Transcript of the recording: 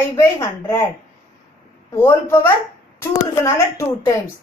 By 100 whole power 2 இருக்கனால 2 times.